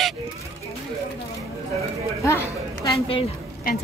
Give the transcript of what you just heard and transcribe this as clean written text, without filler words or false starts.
Plan failed.